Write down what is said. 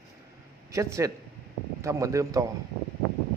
เช็ดเสร็จ ทำเหมือนเดิมต่อ